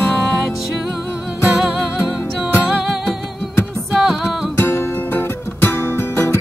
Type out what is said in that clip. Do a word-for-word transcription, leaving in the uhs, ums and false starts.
My true loved one, so.